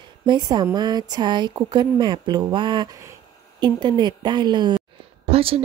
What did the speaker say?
ไม่สามารถใช้ Google Map หรือว่า อินเทอร์เน็ตได้เลย เพราะฉะ